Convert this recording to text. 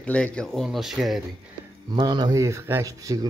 Koninklijke onderscheiding. Mano heeft rechtspsychologie.